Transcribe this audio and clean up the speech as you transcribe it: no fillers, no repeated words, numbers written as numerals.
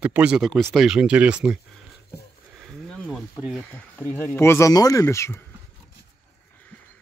Ты позе такой стоишь интересный. У меня ноль при этом, пригорел. Поза ноль или что?